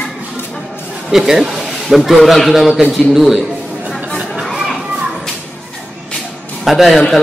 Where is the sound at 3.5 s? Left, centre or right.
Right.